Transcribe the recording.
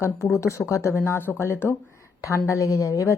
কারণ পুরো তো শুকাতে হবে, না শুকালে তো ঠান্ডা লেগে যাবে। এবার।